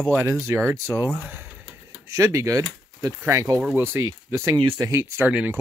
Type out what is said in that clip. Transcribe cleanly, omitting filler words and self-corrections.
Out of his yard, so should be good. The crank over, we'll see. This thing used to hate starting in cold.